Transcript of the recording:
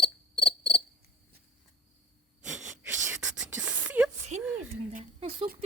Işığı tutunca susuyor. Senin yüzünden. Soktu.